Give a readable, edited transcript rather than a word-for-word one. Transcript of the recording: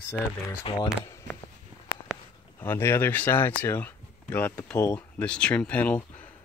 Said there's one on the other side too. You'll have to pull this trim panel.